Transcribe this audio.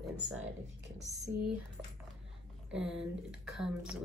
Inside, if you can see, and it comes